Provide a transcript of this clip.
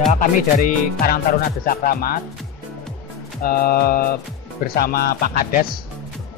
Ya, kami dari Karang Taruna Desa Kramat bersama Pak Kades.